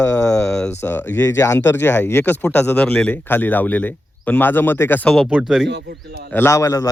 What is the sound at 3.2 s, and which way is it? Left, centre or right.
Speech, left.